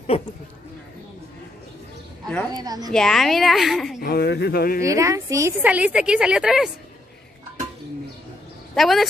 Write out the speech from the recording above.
Ya, mira. A ver si sale bien. Mira, sí, sí saliste aquí, salió otra vez. Está bueno el